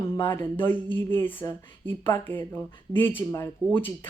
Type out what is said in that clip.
말은 너희 입에서 입 밖으로 내지 말고 오직.